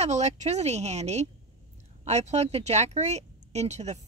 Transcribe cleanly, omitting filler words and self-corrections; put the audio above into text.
Have electricity handy. I plug the Jackery into the